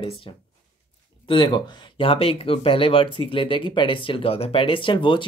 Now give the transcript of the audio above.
Pedestal. तो देखो यहाँ पे एक पहले वर्ड सीख लेते हैं कि पेडेस्टल क्या होता है। पेडेस्टल वो